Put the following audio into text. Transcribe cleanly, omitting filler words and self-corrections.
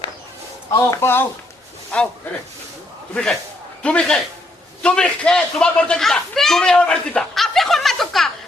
আও আব্বা, আও, আও। এরে, তুমি কে? তুমি কে? তুমি কে? তোমার বাড়িত কিতা? তুমি আমার বাড়িত কিতা? আপনে কম মাতউক্কা।